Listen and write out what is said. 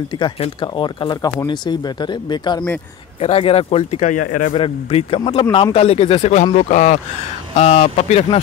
का हेल्थ का और कलर का होने से ही बेहतर है। बेकार में एरा गेरा क्वालिटी का या एरा बेरा ब्रीड का मतलब नाम का लेके, जैसे कोई हम लोग पपी रखना।